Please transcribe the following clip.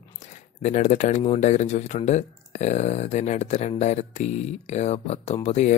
Then അടുത്ത turning moment diagram ചോദിച്ചിട്ടുണ്ട്. Then അടുത്ത 2019.